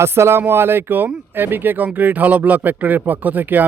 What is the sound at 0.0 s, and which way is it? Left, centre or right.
Speech, right.